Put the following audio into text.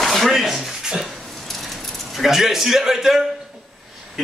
Freeze! Did you guys see that right there?